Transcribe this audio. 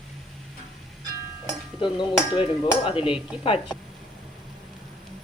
ഇതൊന്ന് മൂത്ത് വരുമ്പോൾ അതിലേക്ക് കാച്ചി.